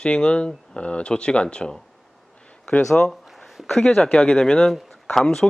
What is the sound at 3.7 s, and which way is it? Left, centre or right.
Speech, centre.